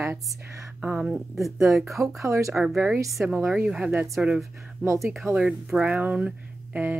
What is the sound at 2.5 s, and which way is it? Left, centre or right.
Speech, centre.